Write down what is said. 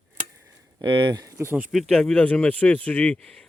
Tu są szpilki, jak widać, numer 3, czyli